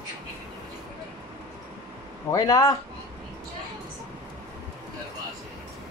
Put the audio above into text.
Okay na?